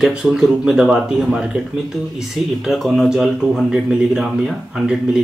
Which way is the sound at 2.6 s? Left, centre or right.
Centre.